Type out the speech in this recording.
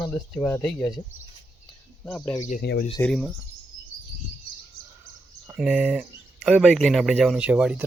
10 જેવા થઈ ગયા છે. આપણે આવી ગયા છીએ અહીંયા બાજુ શેરીમાં અને હવે બાઇક લઈને આપણે જવાનું છે વાડી.